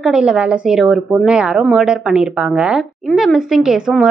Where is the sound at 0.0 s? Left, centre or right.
Centre.